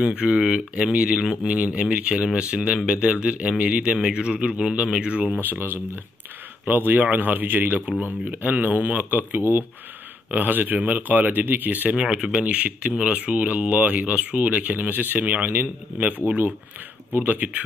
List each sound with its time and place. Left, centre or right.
0.1 s a man's voice: right
5.4 s speech: right
9.4 s speech: right
10.3 s speech: right
12.0 s speech: centre; by 17.6 s right